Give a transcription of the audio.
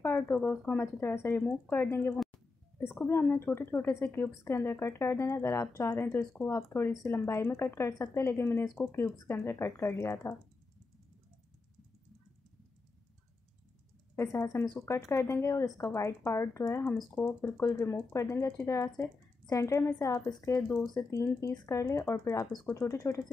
Part होगा उसको हम अच्छी तरह से रिमूव कर देंगे। इसको भी हमने छोटे छोटे से क्यूब्स के अंदर कट कर देना। अगर आप चाह रहे हैं तो इसको आप थोड़ी सी लंबाई में कट कर सकते हैं, लेकिन मैंने इसको क्यूब्स के अंदर कट कर लिया था। इस तरह से हम इसको कट कर देंगे और इसका वाइट पार्ट जो है हम इसको बिल्कुल रिमूव कर देंगे अच्छी तरह से। सेंटर में से आप इसके 2 से 3 पीस कर लें और फिर आप इसको छोटे छोटे से।